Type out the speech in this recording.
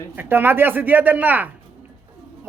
একটা মাদি আছে, দিয়ে দেন না।